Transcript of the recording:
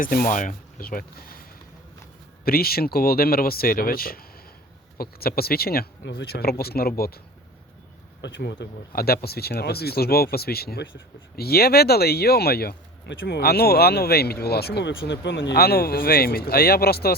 Знімаю. Переживайте. Пріщенко Володимир Васильович. Це посвідчення? Ну, звичайно. Це пропуск на роботу. А чому ви так говорите? А де посвідчення написано? А, дивіться, Службове посвідчення. Бачите, що пише? Є, видали, йо-моє. Ну чому ви Ану, вийміть, будь ласка. Ну, чому ви, якщо не впевнені, Ану, хочете щось вийміть. А я просто.